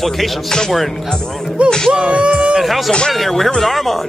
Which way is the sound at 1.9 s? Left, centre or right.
Right.